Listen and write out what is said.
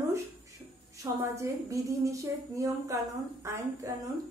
মানুষ সমাজের বিধিনিষেধ, নিয়ম কানুন, আইন কানুন।